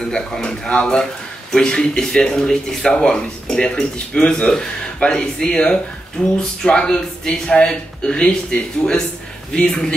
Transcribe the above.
Sind da Kommentare, wo ich werde dann richtig sauer und ich werde richtig böse, weil ich sehe, du strugglest dich halt richtig. Du isst wesentlich